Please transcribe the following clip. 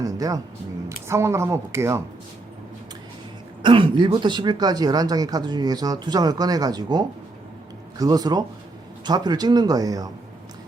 했는데요. 상황을 한번 볼게요. 1부터 10일까지 11장의 카드 중에서 2장을 꺼내 가지고 그것으로 좌표를 찍는 거예요.